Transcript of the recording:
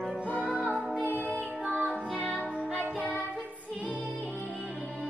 It won't be long now, I guarantee.